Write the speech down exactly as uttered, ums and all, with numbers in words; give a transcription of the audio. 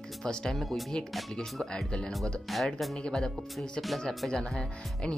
First time में कोई भी एक एप्लीकेशन को ऐड कर लेना होगा। तो ऐड करने के बाद आपको फिर से प्लस ऐप पे जाना है एंड।